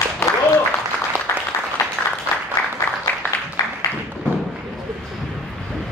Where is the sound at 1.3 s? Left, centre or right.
Left.